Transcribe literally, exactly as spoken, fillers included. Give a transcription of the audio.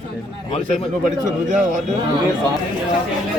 నువ్వు పట్టించు, నువ్వు వార్డు.